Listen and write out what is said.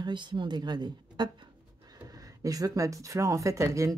Réussi mon dégradé. Hop. Et je veux que ma petite fleur, en fait, elle vienne.